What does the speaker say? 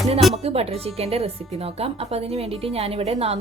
ഇന്ന് നമുക്ക് ബട്ടർ ചിക്കന്റെ റെസിപ്പി നോക്കാം. അപ്പോൾ അതിന് വേണ്ടിയിട്ട് ഞാനിവിടെ